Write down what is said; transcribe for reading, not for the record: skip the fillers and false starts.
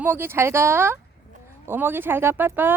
어머기 잘 가. 어머기 잘 가. 빠이빠이.